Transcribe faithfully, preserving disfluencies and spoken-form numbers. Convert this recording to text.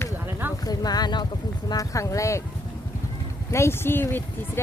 เถื่อเลยเนาะ บ่เคยมาเนาะก็เพิ่งสิมาครั้งแรก ในชีวิตที่สิได้